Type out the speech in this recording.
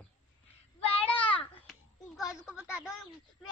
बड़ा को बता दो।